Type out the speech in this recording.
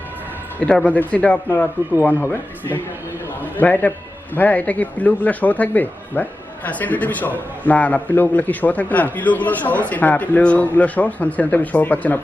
এটা আপনারা দেখছেন, এটা আপনারা 2 2 1 হবে। ভাইয়া, এটা কি পিলোগুলো সহ থাকবে ভাই? হ্যাঁ, সেন্টার টেবিল সহ। না না, পিলোগুলো কি সহ থাকবে না? পিলোগুলো সহ। হ্যাঁ, পিলোগুলো সহ, সেন্টার টেবিল সহ পাচ্ছেন।